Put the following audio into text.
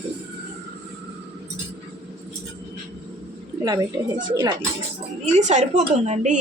ఇలా పెట్టేసేసి ఇలా తీసేసుకోండి. ఇది సరిపోతుందండి.